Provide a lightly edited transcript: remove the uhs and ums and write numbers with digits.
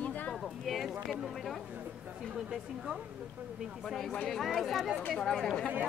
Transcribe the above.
¿Y es qué número? 55 26. Bueno, igual el Ay, ¿sabes qué? Espera.